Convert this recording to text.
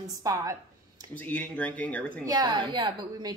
Spot. He was eating, drinking, everything was fine. Yeah, but we made